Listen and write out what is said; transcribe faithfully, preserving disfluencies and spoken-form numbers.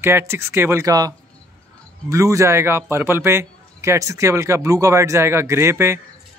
Cat six cable का blue जाएगा purple पे, cat six cable का ब्लू का वाइट जाएगा ग्रे पे।